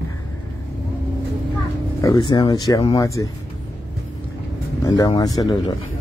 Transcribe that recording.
Abusua mekyia mo ate. Meda mo ase dodo.